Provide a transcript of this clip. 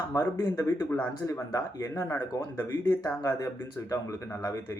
மறுபடியும் இந்த வீட்டுக்குள்ள அஞ்சலி வந்தா என்ன நடக்கும், இந்த வீடே தாங்காது அப்படின்னு சொல்லிட்டு அவங்களுக்கு நல்லாவே தெரியும்.